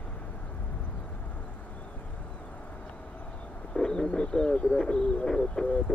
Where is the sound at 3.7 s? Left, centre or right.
Centre.